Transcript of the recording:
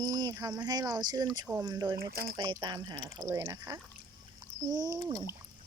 นี่เขามาให้เราชื่นชมโดยไม่ต้องไปตามหาเขาเลยนะคะ นี่